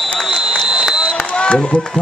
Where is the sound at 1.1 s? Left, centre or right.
Left.